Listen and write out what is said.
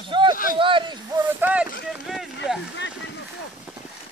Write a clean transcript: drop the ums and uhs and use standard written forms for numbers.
Що, товариш воротар, держись, бля.